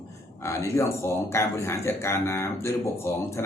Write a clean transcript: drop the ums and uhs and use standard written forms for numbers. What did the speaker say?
ในเรื่องของการบริหารจัดการน้ำด้วยระบบของธ